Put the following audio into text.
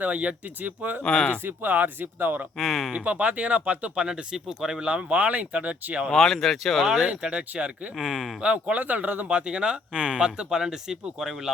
8 சீப்பு, 5 சீப்பு, 6 சீப்பு தான் வரும். இப்போ பார்த்தீங்கன்னா 10 12 சீப்பு குறைவில்லாமல் வாழையும் தொடர்ச்சியாக வரும். வாழையும் தொடர்ச்சியாக வருது. வாழையும் தொடர்ச்சியாக இருக்குது. கொலை தள்ளுறதும் பார்த்தீங்கன்னா 10 12 சீப்பு குறைவில்லாம.